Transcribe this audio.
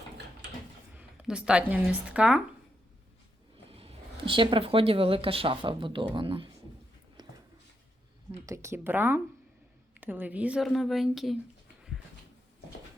Достатньо містка. Ще при вході велика шафа вбудована. Ось такі бра, телевізор новенький.